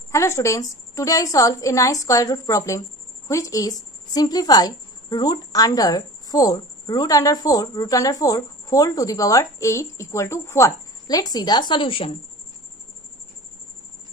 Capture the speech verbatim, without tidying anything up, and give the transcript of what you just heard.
Hello students, today I solve a nice square root problem, which is simplify root under four, root under four, root under four whole to the power eight equal to what? Let's see the solution.